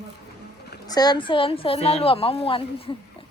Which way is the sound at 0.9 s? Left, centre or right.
Centre.